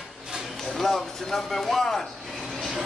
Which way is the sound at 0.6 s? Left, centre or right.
Centre.